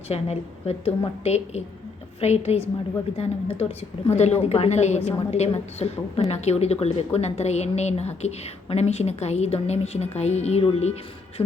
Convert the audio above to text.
Channel. ಇವತ್ತು ಮೊಟ್ಟೆ fried rice ಮಾಡುವ ವಿಧಾನವನ್ನು ತೋರಿಸಿಕೊಡುತ್ತೇನೆ. ಮೊದಲು ಬಾಣಲೆಯಲ್ಲಿ ಮೊಟ್ಟೆ ಮತ್ತು ಸ್ವಲ್ಪ ಉಪ್ಪನ್ನು ಹಾಕಿ ಹುರಿದುಕೊಳ್ಳಬೇಕು. ನಂತರ ಎಣ್ಣೆಯನ್ನು ಹಾಕಿ ಒಣಮೆಣಸಿನಕಾಯಿ, ದೊಣ್ಣೆ ಮೆಣಸಿನಕಾಯಿ, ಈರುಳ್ಳಿ.